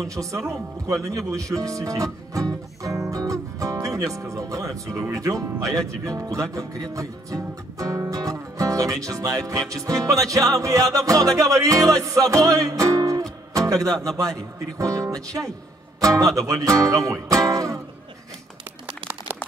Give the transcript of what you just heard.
Закончился ром, буквально не было еще 10. Ты мне сказал, давай отсюда уйдем, а я тебе, куда конкретно идти. Кто меньше знает, крепче спит по ночам, и я давно договорилась с собой. Когда на баре переходят на чай, надо валить домой.